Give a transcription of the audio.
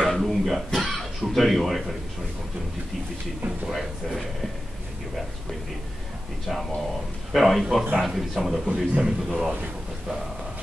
Lunga superiore a quelli che sono i contenuti tipici di purezze nel biogas. Quindi, diciamo, però è importante, diciamo, dal punto di vista metodologico questa.